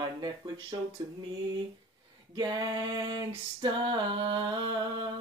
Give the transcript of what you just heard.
Netflix show to me. Gangsta.